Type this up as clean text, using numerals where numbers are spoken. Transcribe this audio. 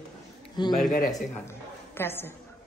Burger ऐसे खाते हैं। कैसे?